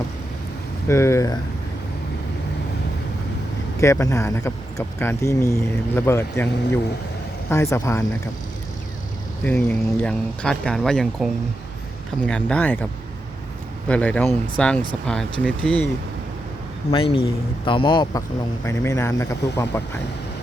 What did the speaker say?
เพื่อ แก้ปัญหานะครับกับการที่มีระเบิดยังอยู่ใต้สะพานนะครับ ซึ่งยังคาดการณ์ว่ายังคง ทำงานได้ครับ ก็เลยต้องสร้างสะพานชนิดที่ ไม่มีตอม่อปักลงไปในแม่น้ำนะครับ เพื่อความปลอดภัย